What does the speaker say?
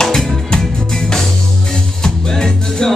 Where's the